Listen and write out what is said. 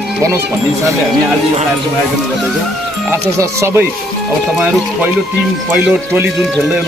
बनोस् भन्ने हिसाबले हामी आज यो कार्यक्रम आयोजना गर्दैछौँ। आशा छ सबै अब तपाईँहरू पहिलो टिम, पहिलो टोली जुन खेल्दै।